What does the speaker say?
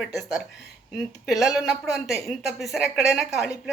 పెట్టేస్తారు. ఇంత పిల్లలు ఉన్నప్పుడు అంతే, ఇంత పిసరు ఎక్కడైనా ఖాళీ ప్లేట్.